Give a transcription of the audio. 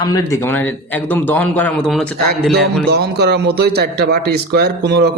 সামনের দিকে মানে একদম দহন করার মতো মনে হচ্ছে, টান দিলে একদম দহন করার মতোই চারটা বাটি স্কোয়ার, কোনো রকম।